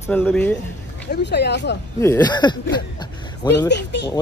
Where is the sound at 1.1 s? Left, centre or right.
Left.